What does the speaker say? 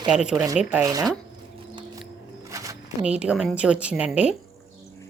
చూడండి పైన నీట్గా మంచిగా వచ్చిందండి.